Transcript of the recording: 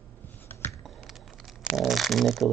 There's Nicholas.